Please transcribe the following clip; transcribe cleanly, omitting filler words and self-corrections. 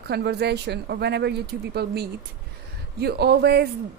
Conversation or whenever you two people meet, you always